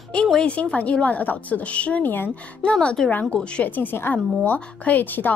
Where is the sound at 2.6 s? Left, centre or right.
Centre.